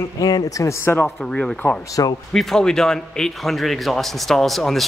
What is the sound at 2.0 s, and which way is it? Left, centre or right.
Speech, left.